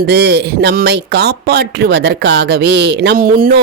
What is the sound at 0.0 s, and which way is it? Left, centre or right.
Speech, right.